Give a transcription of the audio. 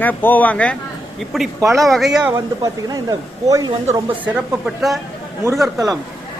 போவாங்க. இப்படி பல வகையாக வந்து பார்த்தீங்கன்னா இந்த கோயில் வந்து ரொம்ப சிறப்பு பெற்ற முருகர் தலம்.